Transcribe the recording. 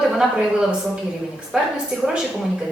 Вона проявила високий рівень експертності, хороші комунікаційні.